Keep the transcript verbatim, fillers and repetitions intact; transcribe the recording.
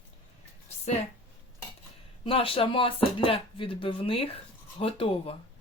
Все. Наша маса для відбивних готова.